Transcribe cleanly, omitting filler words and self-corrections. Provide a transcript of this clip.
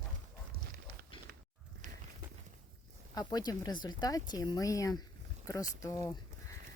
А потім в результаті ми просто.